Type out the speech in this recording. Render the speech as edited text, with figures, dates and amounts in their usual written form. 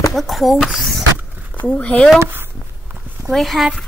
We're close. Blue hair, gray hat.